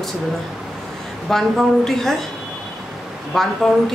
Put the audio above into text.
ছিল না। বান পাউরুটি হয়, বান পাউরুটি।